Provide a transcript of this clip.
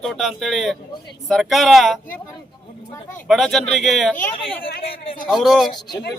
ತೋಟ ಅಂತೇಳಿ ಸರ್ಕಾರ ಬಡ ಜನರಿಗೆ ಅವರು.